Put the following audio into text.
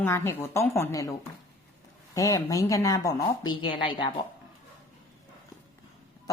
5 2ကို3ခွန်2လို့တဲ့ main ကနန်းပေါ့နော်ပေးခဲ့လိုက်တာပေါ့။